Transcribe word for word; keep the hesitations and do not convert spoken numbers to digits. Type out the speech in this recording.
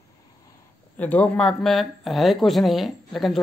ये दो मार्क में है कुछ नहीं, लेकिन।